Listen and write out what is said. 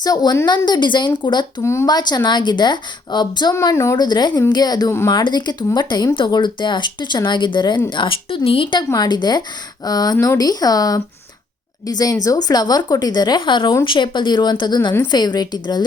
So ಒಂದೊಂದು design ಕೂಡ ತುಂಬ ಚೆನ್ನಾಗಿದೆ. ಅಬ್ಸರ್ವ್ ಮಾಡಿ ನೋಡಿದ್ರೆ ನಿಮಗೆ ಅದು ಮಾಡೋದಕ್ಕೆ ತುಂಬ ಟೈಮ್ ತೊಗೊಳುತ್ತೆ, ಅಷ್ಟು ಚೆನ್ನಾಗಿದ್ದಾರೆ, ಅಷ್ಟು ನೀಟಾಗಿ ಮಾಡಿದೆ. ನೋಡಿ, ಡಿಸೈನ್ಸು ಫ್ಲವರ್ ಕೊಟ್ಟಿದ್ದಾರೆ. ಆ ರೌಂಡ್ ಶೇಪಲ್ಲಿ ಇರುವಂಥದ್ದು ನನ್ನ ಫೇವ್ರೇಟ್ ಇದರಲ್ಲಿ.